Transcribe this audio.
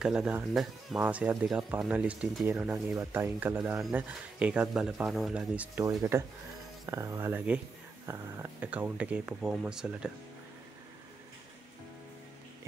කරලා දාන්න. මාසයක් දෙකක් පරණ ලිස්ටින් තියෙනවා නම් ඒවත් අයින් කරලා දාන්න. ඒකත් බලපානවා ඔයාලගේ ස්ටෝර් එකට, ඔයාලගේ ඇකවුන්ට් එකේ පර්ෆෝමන්ස් වලට.